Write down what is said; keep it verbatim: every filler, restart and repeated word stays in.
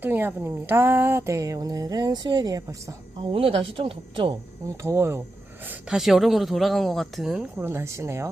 뚱이 화분입니다. 네, 오늘은 수요일이에요, 벌써. 아, 오늘 날씨 좀 덥죠? 오늘 더워요. 다시 여름으로 돌아간 것 같은 그런 날씨네요.